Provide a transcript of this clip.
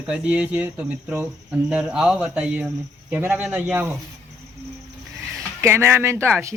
કરી દઈએ છીએ. તો મિત્રો, અંદર આવો, બતાવીએ અમે. કેમેરામેન, અહીંયા આવો. કેમેરામેન તો આવશે.